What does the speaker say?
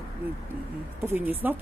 Повинні знати.